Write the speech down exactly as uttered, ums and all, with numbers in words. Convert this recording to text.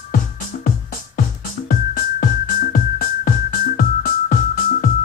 (no speech)